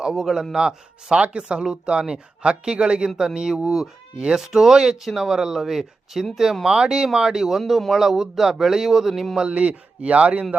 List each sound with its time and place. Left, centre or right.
0.0 s speech: centre
9.3 s speech: centre